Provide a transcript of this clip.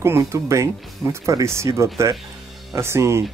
Ficou muito bem, muito parecido até. Assim,